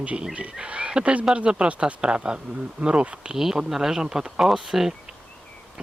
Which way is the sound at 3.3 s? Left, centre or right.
Centre.